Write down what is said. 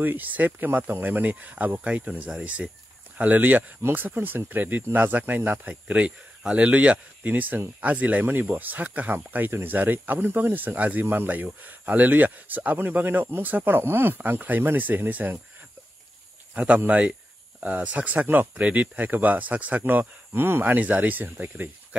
Safe khe ma tonglaimani abo Kaitorni jarwi se. Hallelujah. Mungsa phano chwng credit najaknai nathai kwrwi. Hallelujah. Tini chwng aji laimani bo sak kaham Kaitorni jarwi, aboni bagwino chwng aji manlaio. Hallelujah. So aboni bagwino mungsa phano ang khlaimani se hwnwi chwng tamnai, sak sakno credit hai khe ba sak sakno ani jarwi se hwnthai kwrwi.